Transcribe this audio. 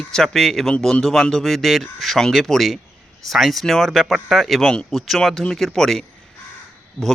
চাপে এবং বন্ধুবান্ধবীদের সঙ্গে পড়ে সায়েন্স নেওয়ার ব্যাপারটা এবং উচ্চ মাধ্যমিকের পরে।